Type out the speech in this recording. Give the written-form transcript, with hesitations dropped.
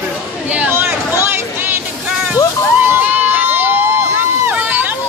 Yeah. For the boys and the girls.